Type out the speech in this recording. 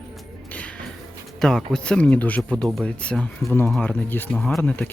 Так, ось це мені дуже подобається. Воно гарне, дійсно гарне, таке.